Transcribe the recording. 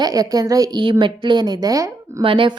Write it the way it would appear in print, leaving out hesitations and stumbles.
ಯಾಕೆಂದರೆ ಈ ಮೆಟ್ಲೇನಿದೆ ಮನೆ.